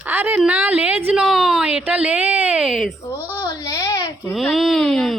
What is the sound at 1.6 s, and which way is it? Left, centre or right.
Speech, centre.